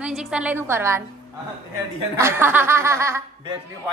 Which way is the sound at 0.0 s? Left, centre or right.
Centre.